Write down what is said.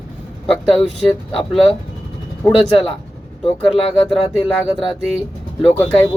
फक्त आयुष्यात आपलं पुढं चला. ठोकर लागत राहते, लागत राहते. लोक काय.